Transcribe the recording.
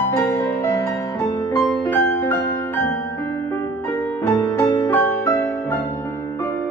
(no speech)